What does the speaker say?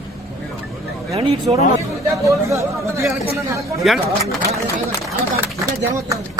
ఏమండి, ఇటు చూడండి.